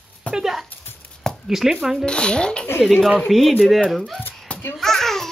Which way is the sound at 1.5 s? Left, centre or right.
Centre.